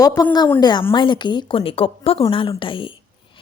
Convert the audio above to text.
కోపంగా ఉండే అమ్మాయిలకి కొన్ని గొప్ప గుణాలుంటాయి.